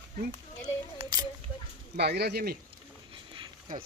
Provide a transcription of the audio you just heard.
Va, gracias, mijo.